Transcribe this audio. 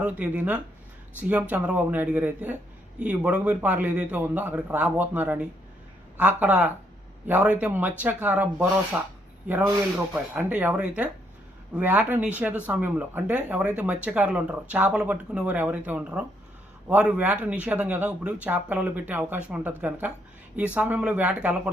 6వ తేదీన సీఎం చంద్రబాబు నాయుడు గారు అయితే ఈ బుడగమీరి పారలు ఏదైతే ఉందో అక్కడికి రాబోతున్నారని, అక్కడ ఎవరైతే మత్స్యకార భరోసా 20,000 రూపాయలు అంటే ఎవరైతే వేట నిషేధ సమయంలో అంటే ఎవరైతే మత్స్యకారులు ఉంటారో, చేపలు పట్టుకునేవారు ఎవరైతే ఉంటారో వారు వేట నిషేధం కదా, ఇప్పుడు చేప పిల్లలు పెట్టే అవకాశం ఉంటుంది కనుక ఈ సమయంలో వేటకు వెళ్ళకూడదు.